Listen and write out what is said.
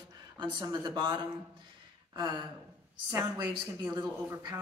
On some of the bottom. Sound waves can be a little overpowering.